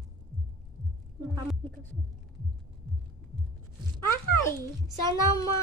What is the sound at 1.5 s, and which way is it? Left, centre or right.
Speech, centre.